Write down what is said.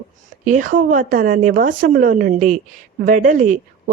యెహోవా తన నివాసంలో నుండి వెడలి.